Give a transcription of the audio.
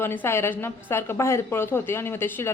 आणि सायराज ना सारखं बाहेर पळत होते आणि मग ते शिला.